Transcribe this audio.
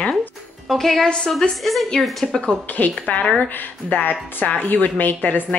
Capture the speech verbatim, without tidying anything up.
Okay guys, so this isn't your typical cake batter that uh, you would make that is nice.